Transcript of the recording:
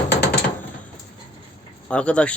Arkadaşlar.